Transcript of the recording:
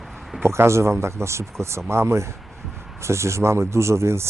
Pokażę Wam tak na szybko, co mamy. Przecież mamy dużo więcej.